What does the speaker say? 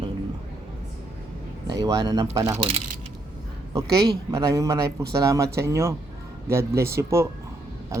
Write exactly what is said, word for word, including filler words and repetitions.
Naiwanan ng panahon. Okay, maraming maraming pong salamat sa inyo. God bless you po.